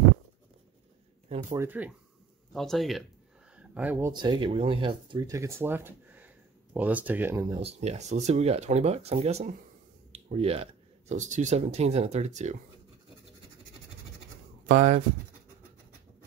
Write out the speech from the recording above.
And 43. I'll take it. I will take it. We only have 3 tickets left. Well, this ticket and then those. Yeah, so let's see what we got. 20 bucks, I'm guessing. Where you at? So it's two 17s and a 32. 5.